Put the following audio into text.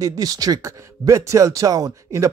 District, Bethel Town, in the